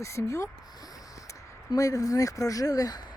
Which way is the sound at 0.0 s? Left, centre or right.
Left.